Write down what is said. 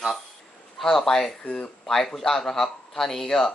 ครับท่าต่อไปคือ pike push up นะครับ ท่านี้ก็